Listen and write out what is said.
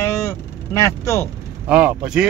નાસ્તો. હા, પછી?